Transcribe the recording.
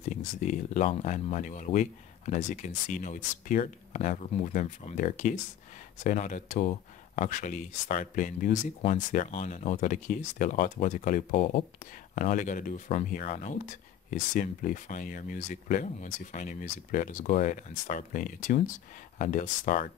Things the long and manual way. And as you can see now, it's paired and I've removed them from their case. So in order to actually start playing music, once they're on and out of the case, they'll automatically power up. And all you got to do from here on out is simply find your music player. Once you find your music player, just go ahead and start playing your tunes, and they'll start.